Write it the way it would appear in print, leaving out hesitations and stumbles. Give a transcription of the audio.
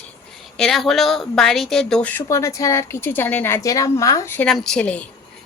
এরা হলো বাড়িতে দস্যুপনা ছাড়া আর কিছু জানে না, যেরাম মা সেরাম ছেলে।